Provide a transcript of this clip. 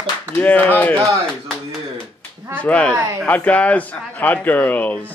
Yay! Hot guys over here. That's right. Hot guys, hot girls.